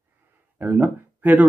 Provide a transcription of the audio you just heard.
အဲ့နော်ဖဲတို့။